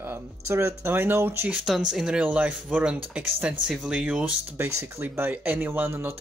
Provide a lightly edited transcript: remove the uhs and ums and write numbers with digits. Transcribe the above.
turret. Now I know Chieftains in real life weren't extensively used basically by anyone, not